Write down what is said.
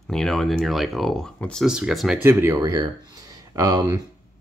You know, and then you're like, oh, what's this? We got some activity over here.